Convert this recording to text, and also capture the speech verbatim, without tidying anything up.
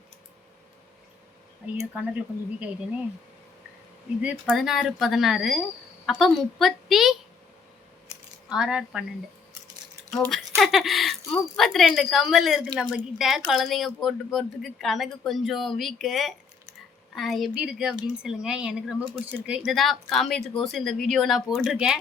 ஐயோ, கணக்கில் கொஞ்சம் வீக் ஆகிட்டேனே. இது பதினாறு பதினாறு, அப்போ முப்பத்தி ஆறு ஆறு பன்னெண்டு, முப்பத்தி ரெண்டு கம்மல் இருக்குது நம்ம கிட்ட. குழந்தைங்க போட்டு போகிறதுக்கு கணக்கு கொஞ்சம் வீக்கு. எப்படி இருக்குது அப்படின்னு சொல்லுங்கள். எனக்கு ரொம்ப பிடிச்சிருக்கு. இதை தான் காமிக்கிறதுக்கோசம் இந்த வீடியோ நான் போட்டிருக்கேன்.